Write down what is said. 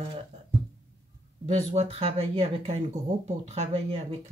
Besoin de travailler avec un groupe ou travailler avec.